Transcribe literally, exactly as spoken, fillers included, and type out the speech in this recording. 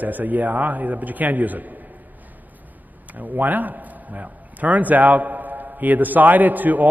I said, yeah. He said, but you can't use it. And why not? Well, turns out he had decided to